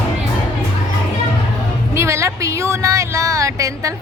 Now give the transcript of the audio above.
ನೀವೆಲ್ಲ PUನಾ ಇಲ್ಲ 10th?